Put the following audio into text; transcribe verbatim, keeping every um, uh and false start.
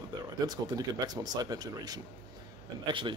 They're identical, then you get maximum sideband generation. And actually,